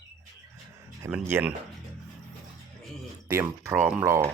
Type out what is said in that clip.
ให้มันเย็น เตรียมพร้อมรอ